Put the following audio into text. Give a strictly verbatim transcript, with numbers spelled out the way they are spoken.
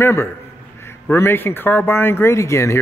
Remember, we're making car buying great again here.